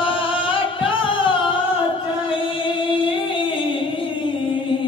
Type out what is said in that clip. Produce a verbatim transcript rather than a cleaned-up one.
ବାଟ ଚାହିଁ।